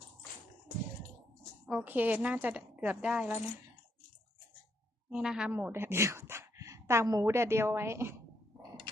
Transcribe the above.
โอเค น่าจะเกือบได้แล้วนะ นี่นะคะ หมูแดดเดียว ตากหมูแดดเดียวไว้